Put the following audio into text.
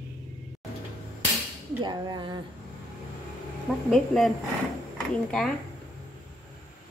Giờ bắt bếp lên chiên cá.